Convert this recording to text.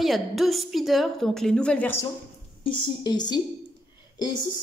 Il y a deux speeders, donc les nouvelles versions, ici et ici. Et ici,